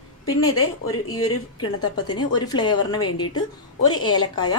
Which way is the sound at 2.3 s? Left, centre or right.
Centre.